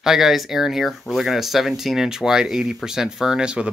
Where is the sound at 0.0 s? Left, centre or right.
Centre.